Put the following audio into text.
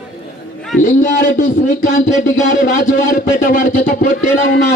లింగారెడ్డి శ్రీకాంత్ రెడ్డి గారు రాజువారిపేట వారి జత పోటీలో ఉన్నారు.